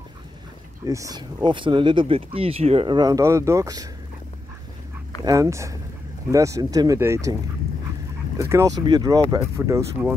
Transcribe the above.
Is often a little bit easier around other dogs and less intimidating. That can also be a drawback for those who want